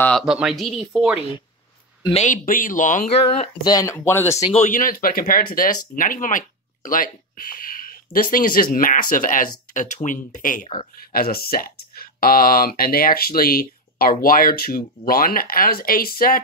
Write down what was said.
But my DD40 may be longer than one of the single units, but compared to this, not even my, like, this thing is just massive as a twin pair, as a set. And they actually are wired to run as a set.